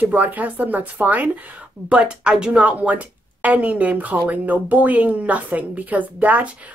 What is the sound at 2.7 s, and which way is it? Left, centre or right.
Speech, right.